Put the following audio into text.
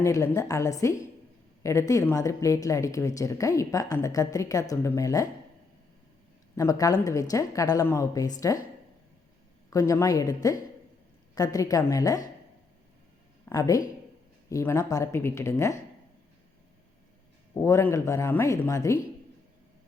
தண்ணீர்லேருந்து அலசி எடுத்து இது மாதிரி பிளேட்டில் அடுக்கி வச்சுருக்கேன். இப்போ அந்த கத்திரிக்காய் துண்டு மேலே நம்ம கலந்து வச்ச கடலை மாவு பேஸ்ட்டை கொஞ்சமாக எடுத்து கத்திரிக்காய் மேலே அப்படியே ஈவனாக பரப்பி விட்டுடுங்க. ஓரங்கள் வராமல் இது மாதிரி.